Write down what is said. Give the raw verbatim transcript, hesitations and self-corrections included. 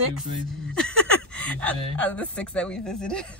Six. Out of the six that we visited.